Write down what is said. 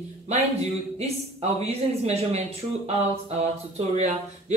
Mind you, this I'll be using this measurement throughout our tutorial.